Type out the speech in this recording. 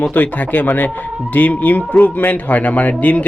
মতোই থাকে, মানে ডিম ইমপ্রুভমেন্ট হয় না, মানে ডিম।